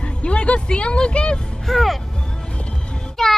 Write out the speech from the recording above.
You want to go see him, Lucas?